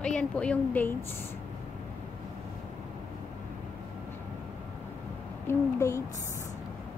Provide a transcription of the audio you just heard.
Ayan po yung dates. Yung dates.